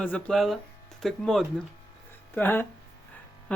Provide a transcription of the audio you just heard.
Заплела? То так модно. Та?